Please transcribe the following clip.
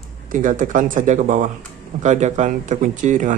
Tinggal tekan saja ke bawah, maka dia akan terkunci dengan.